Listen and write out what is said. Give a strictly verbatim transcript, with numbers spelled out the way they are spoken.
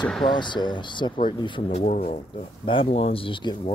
A process separating you from the world. Babylon's just getting worse.